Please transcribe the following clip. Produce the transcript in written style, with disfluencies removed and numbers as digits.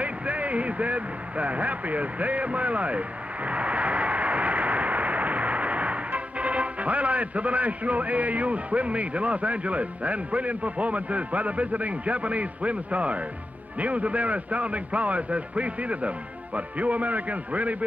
Great day, he said, the happiest day of my life. Highlights of the National AAU Swim Meet in Los Angeles and brilliant performances by the visiting Japanese swim stars. News of their astounding prowess has preceded them, but few Americans really believe.